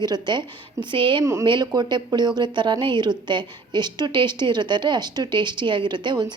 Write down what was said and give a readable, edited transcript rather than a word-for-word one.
ಇರುತ್ತೆ. ಸೇಮ್ ಮೇಲುಕೋಟೆ ಪುಳಿಯೋಗರೆ ಥರನೇ ಇರುತ್ತೆ. ಎಷ್ಟು ಟೇಸ್ಟಿ ಇರುತ್ತೆ ಅಂದರೆ ಅಷ್ಟು ಟೇಸ್ಟಿಯಾಗಿರುತ್ತೆ. ಒಂದು.